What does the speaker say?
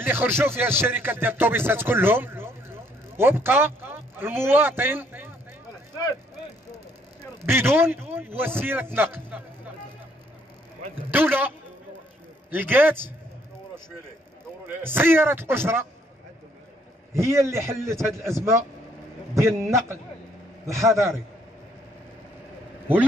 اللي خرجوا فيها الشركات ديال الطوبيسات كلهم، وبقى المواطن بدون وسيلة نقل. الدولة لقات سيارة الأجرة هي اللي حلت هذه الأزمة ديال النقل الحضاري.